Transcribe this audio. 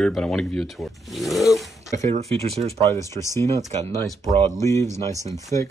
But I want to give you a tour. My favorite features here is probably this Dracaena. It's got nice broad leaves, nice and thick.